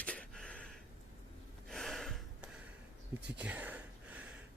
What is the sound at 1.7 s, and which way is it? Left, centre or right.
Gasp, centre.